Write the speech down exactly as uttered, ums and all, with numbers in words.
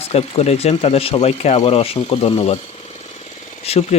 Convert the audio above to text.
Subscribe করেছেন, তাদের সবাইকে আবারও অসংখ্য ধন্যবাদ। সুপ্রিয়।